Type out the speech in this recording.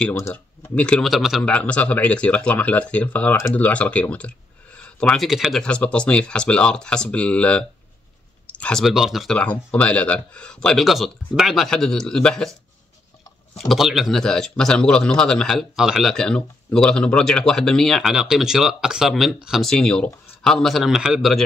كيلومتر، 100 كيلومتر مثلا مسافة بعيدة كثير، راح يطلع محلات كثير، فراح أحدد له 10 كيلومتر. طبعا فيك تحدد حسب التصنيف، حسب ال Art، حسب ال partner تبعهم وما إلى ذلك. طيب القصد بعد ما تحدد البحث بطلع لك النتائج. مثلا بقول لك انه هذا المحل، هذا حلاق كأنه بقول لك انه برجع لك 1% على قيمة شراء أكثر من 50 يورو. هذا مثلا محل برجع.